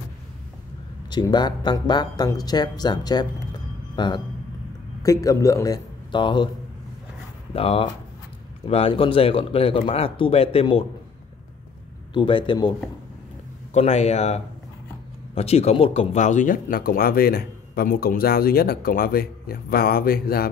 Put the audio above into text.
Chỉnh bass, tăng bass, tăng chép, giảm chép và kích âm lượng lên to hơn. Đó. Và những con dề con này còn mã là Tube T1. Tube T1. Con này nó chỉ có một cổng vào duy nhất là cổng AV này và một cổng ra duy nhất là cổng AV, vào AV ra AV.